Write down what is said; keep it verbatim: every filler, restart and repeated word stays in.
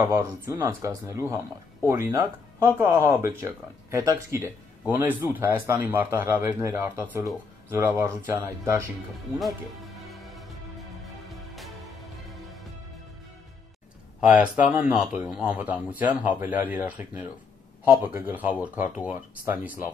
Զորավարժություն անցկացնելու համար, օրինակ՝ հակաահաբեկչական։ Հետաքրքիր է, գոնե զուտ Հայաստանի մարտահրավերները արտացոլող զորավարժության այդ դաշինքը ունա՞կ է։ Հայաստանը ՆԱՏՕ-ում անվտանգության հավելյալ երաշխիքներով։ ՀԱՊԿ գլխավոր քարտուղար Ստանիսլավ։